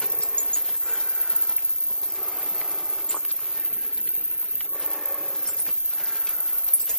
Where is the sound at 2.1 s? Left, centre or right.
Centre.